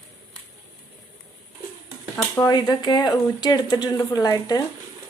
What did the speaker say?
അപ്പോൾ ഇതൊക്കെ ഊറ്റിയെടുത്തിട്ടുണ്ട് ഫുള്ളായിട്ട്.